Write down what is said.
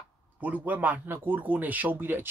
ဗိုလ်လုပွဲမှာ2ဂိုး1ဂိုးနဲ့ရှုံးပြီးတဲ့အ